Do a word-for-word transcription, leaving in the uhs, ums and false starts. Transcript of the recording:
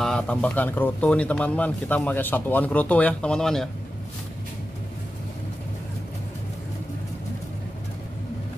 Tambahkan kroto nih teman-teman. Kita pakai satuan kroto ya teman-teman ya.